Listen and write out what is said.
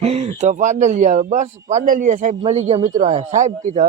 તો પાડલિયા, બસ પાડલિયા સાહેબ મળી ગયા મિત્રો. આ સાહેબ કીધા.